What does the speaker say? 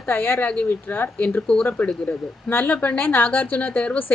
தயாராகிவிட்டார் என்று கூறப்படுகிறது. நல்ல பெண்ணை நாகார்ஜுனா தேர்வு.